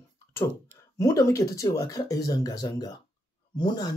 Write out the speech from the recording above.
To, mu da muke ta cewa kar a yi zanga-zanga, muna.